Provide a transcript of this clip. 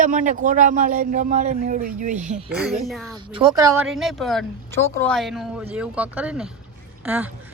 મને ખોરામાં લઈને રમાડે ને એવડું જોઈએ. છોકરા વાળી નહીં, પણ છોકરો આ એનું એવું કાંક કરે ને. હા.